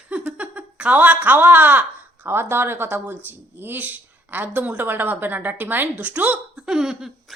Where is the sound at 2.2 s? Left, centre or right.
Right.